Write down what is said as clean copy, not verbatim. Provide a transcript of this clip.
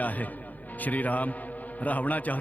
आहे. श्रीराम, रावणाच्या.